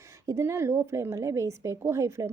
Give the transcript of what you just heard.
ಇದನ್ನು ಲೋ ಫ್ಲೇಮಲ್ಲೇ ಬೇಯಿಸಬೇಕು, ಹೈ ಫ್ಲೇಮ್.